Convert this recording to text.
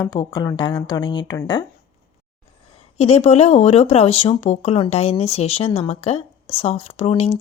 പൂക്കളുണ്ടാകാൻ തുടങ്ങിയിട്ടുണ്ട്. ഇതേപോലെ ഓരോ പ്രാവശ്യവും പൂക്കളുണ്ടായതിന് ശേഷം നമുക്ക് സോഫ്റ്റ് പ്രൂണിങ്.